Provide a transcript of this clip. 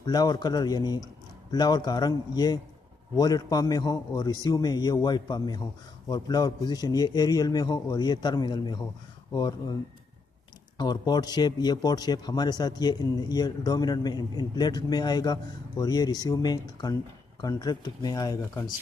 Flower colour यानी flower का रंग ये वॉलेट पाम में हो और रिसीव में ये वाइट पाम में हो, और फ्लावर पोजीशन ये एरियल में हो और ये टर्मिनल में हो, और पॉट शेप, ये पॉट शेप हमारे साथ ये डोमिनेंट में इन्फ्लेटेड में आएगा और ये रिसीव में कंट्रैक्टेड में आएगा।